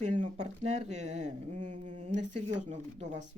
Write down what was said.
Сильно партнер несерйозно до вас.